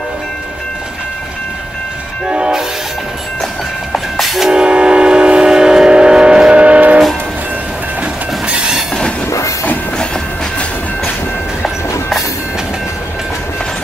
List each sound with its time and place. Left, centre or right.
2.2 s train: centre
3.9 s train: centre
4.6 s train: centre